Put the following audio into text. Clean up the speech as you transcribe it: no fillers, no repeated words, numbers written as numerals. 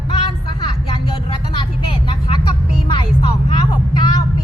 บ้านสหยานยนต์รัตนาธิเบศนะคะ กับปีใหม่ 2569 ป